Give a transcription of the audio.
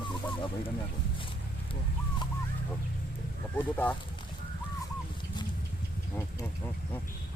Gabay kami ako. Oh. Kapudo ta.